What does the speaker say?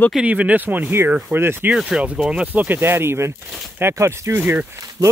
Look at even this one here where this deer trail's going. Let's look at that even. That cuts through here.